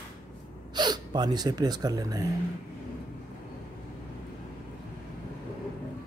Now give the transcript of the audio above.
पानी से प्रेस कर लेना है।